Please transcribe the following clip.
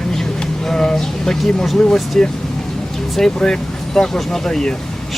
Такі можливості цей проєкт також надає.